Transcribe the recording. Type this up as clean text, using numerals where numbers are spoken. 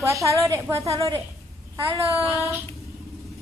Buat halo, Dek, buat halo, Dek. Halo.